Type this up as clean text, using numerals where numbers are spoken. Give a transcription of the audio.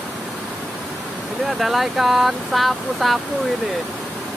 Ini adalah ikan sapu-sapu ini.